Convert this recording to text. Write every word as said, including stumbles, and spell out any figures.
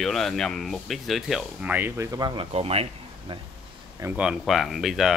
Yếu là nhằm mục đích giới thiệu máy với các bác là có máy. Đây. Em còn khoảng bây giờ.